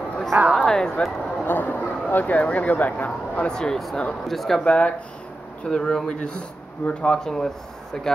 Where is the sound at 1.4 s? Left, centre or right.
Left.